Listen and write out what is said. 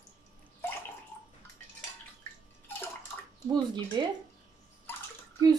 Buz gibi. Gül.